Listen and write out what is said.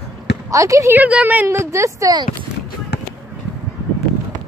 I can hear them in the distance.